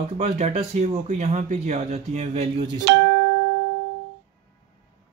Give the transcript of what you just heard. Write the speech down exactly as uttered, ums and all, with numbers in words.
आपके पास data save होकर यहाँ पे जी आ जाती हैं वैल्यूज इसकी।